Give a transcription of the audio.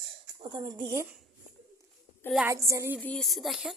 প্রথমের দিকে লাইট জ্বালিয়ে দিয়েছে দেখেন।